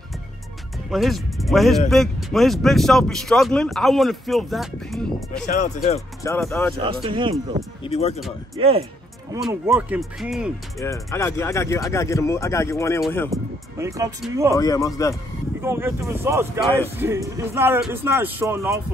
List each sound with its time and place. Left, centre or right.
0.8 s speech: centre
5.4 s speech: left
5.9 s speech: centre
6.8 s speech: centre
7.8 s speech: centre
8.5 s speech: centre
9.3 s speech: centre
10.8 s speech: centre
13.3 s speech: centre
14.5 s speech: centre
15.6 s speech: centre